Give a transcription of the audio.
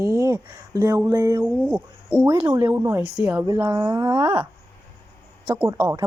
เร็วๆ อุ้ยเร็วๆหน่อยเสียเวลา จะกดออกทำ